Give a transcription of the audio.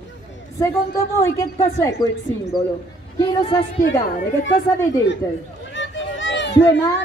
Secondo voi che cos'è quel simbolo? Chi lo sa spiegare? Che cosa vedete? Due mani.